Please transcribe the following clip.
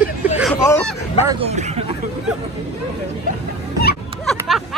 Oh, Marco.